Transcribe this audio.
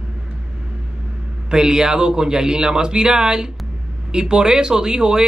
Peleado con Yailin la más viral. Y por eso dijo